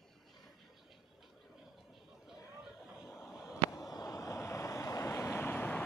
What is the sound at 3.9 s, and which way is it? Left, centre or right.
Vehicle, left.